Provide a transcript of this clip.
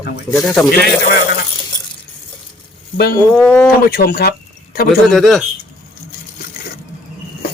เดี๋ยวท่านผู้ชม เบิ้ง โอ้ ท่านผู้ชมครับท่านผู้ชม เดี๋ยวเดี๋ยวเดี๋ยว